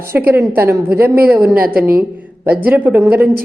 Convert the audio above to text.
హర్షకిరణ్ తన భుజం మీద ఉన్న అతని వజ్రపు ఉంగరం.